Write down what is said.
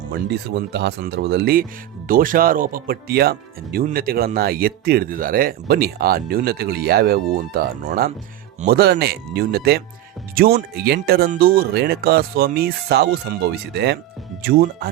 ಮಂಡಿಸುವಂತಹ ಸಂದರ್ಭದಲ್ಲಿ ದೋಷಾರೋಪ ಪಟ್ಟಿಯ ನ್ಯೂನ್ಯತೆಗಳನ್ನು ಎತ್ತಿ ಹಿಡಿದಿದ್ದಾರೆ. ಬನ್ನಿ, ಆ ನ್ಯೂನತೆಗಳು ಯಾವ್ಯಾವು ಅಂತ ನೋಡೋಣ. ಮೊದಲನೇ ನ್ಯೂನತೆ, ಜೂನ್ 8ರಂದು ರೇಣುಕಾಸ್ವಾಮಿ ಸಾವು ಸಂಭವಿಸಿದೆ. ಜೂನ್